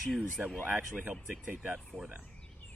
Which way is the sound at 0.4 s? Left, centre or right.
Centre.